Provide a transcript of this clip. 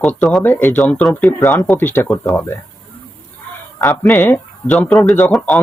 করতে হবে, এই যন্ত্রটি প্রাণ প্রতিষ্ঠা করতে হবে। আপনি যন্ত্রটি যখন